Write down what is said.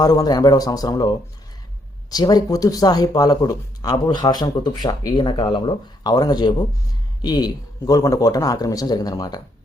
1687వ సంవత్సరంలో చివరి కుతుబ్ షాహీ పాలకుడు అబుల్ హాషం కుతుబ్ షా ఈయన కాలంలో ఔరంగజేబు ఈ గోల్కొండ కోటను ఆక్రమించడం జరిగిందనమాట.